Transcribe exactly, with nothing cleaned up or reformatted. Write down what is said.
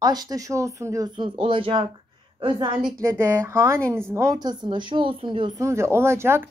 Aşkta şu olsun diyorsunuz, olacak. Özellikle de hanenizin ortasında şu olsun diyorsunuz ya, olacak.